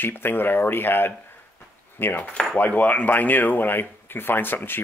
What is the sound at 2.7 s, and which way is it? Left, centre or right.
Speech, left.